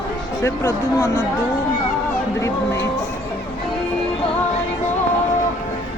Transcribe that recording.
Все продумано до дрібниць.